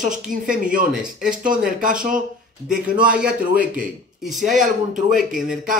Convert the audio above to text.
Esos 15 millones. Esto en el caso de que no haya trueque. Y si hay algún trueque en el caso